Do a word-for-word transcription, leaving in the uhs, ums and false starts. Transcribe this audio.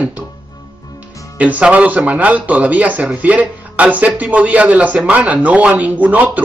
El sábado semanal todavía se refiere al séptimo día de la semana, no a ningún otro.